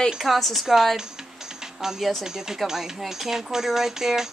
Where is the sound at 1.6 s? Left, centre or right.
Centre.